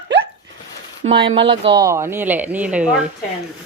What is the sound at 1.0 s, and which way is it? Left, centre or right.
Speech, centre.